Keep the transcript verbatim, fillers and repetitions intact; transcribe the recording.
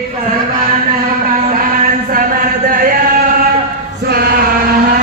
સર્વાન કામાન સમર્દય સ્વાહા.